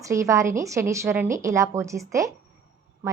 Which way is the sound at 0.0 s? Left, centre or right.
Centre.